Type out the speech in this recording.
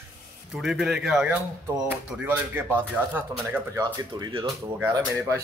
तूड़ी भी लेके आ गया हूँ। तो तूड़ी वाले के पास गया था, तो मैंने कहा 50 की तूड़ी दे दो, तो वो कह रहा है मेरे पास।